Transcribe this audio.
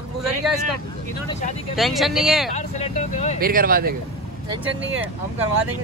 गुजर गया इसका। इन्होंने शादी कर टेंशन नहीं है, सिलेंडर फिर करवा देंगे, टेंशन नहीं है, हम करवा देंगे।